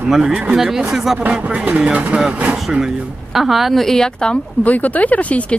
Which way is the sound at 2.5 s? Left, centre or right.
Centre.